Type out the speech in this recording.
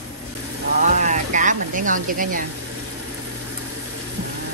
Đó, cá mình thấy ngon chưa cả nhà?